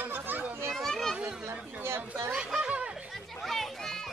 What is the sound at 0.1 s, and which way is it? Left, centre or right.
Children playing, right.